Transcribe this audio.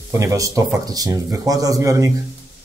Ponieważ to faktycznie już wychładza zbiornik.